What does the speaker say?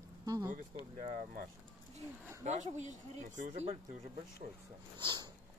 Угу. То весло для Маши. Да? Маша, будешь Ну ты уже большой, все.